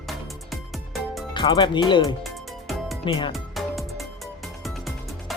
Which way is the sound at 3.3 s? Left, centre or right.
Centre.